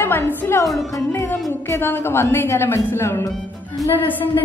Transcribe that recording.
മനസ്സിലാവുള്ളൂ. കണ്ണേതാ മൂക്കേതാന്നൊക്കെ വന്നു കഴിഞ്ഞാലേ മനസ്സിലാവുള്ളൂ. നല്ല രസമുണ്ട്.